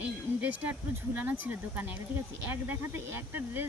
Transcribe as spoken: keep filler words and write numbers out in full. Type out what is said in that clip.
এই ড্রেসটা একটু ঝুলানো ছিল দোকানে একটা, ঠিক আছে? এক দেখাতে একটা ড্রেস।